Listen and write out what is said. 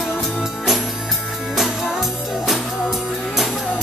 To the house of the holy.